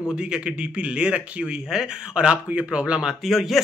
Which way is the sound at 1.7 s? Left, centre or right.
Centre.